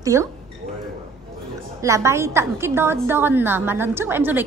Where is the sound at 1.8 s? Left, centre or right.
Centre.